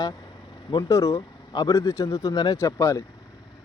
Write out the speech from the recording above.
గుంటూరు అభివృద్ధి చెందుతుందనే చెప్పాలి.